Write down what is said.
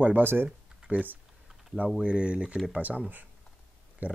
¿Cuál va a ser? Pues la URL que le pasamos, que